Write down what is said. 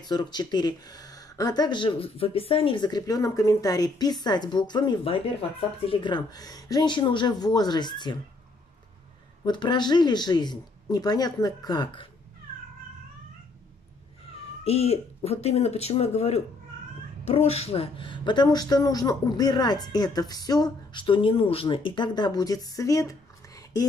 44, а также в описании, в закрепленном комментарии. Писать буквами Viber, WhatsApp, Telegram. Женщина уже в возрасте. Вот прожили жизнь, непонятно как. И вот именно почему я говорю прошлое, потому что нужно убирать это все, что не нужно, и тогда будет свет. И